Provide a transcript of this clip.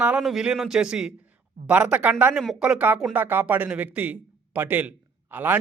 విలీనం చేసి భరతఖండాన్ని ముక్కలు కాకుండా కాపాడిన వ్యక్తి పటేల్.